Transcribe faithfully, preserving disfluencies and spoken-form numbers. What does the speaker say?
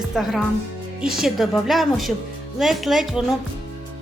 Грам. І ще додаємо, щоб ледь-ледь воно.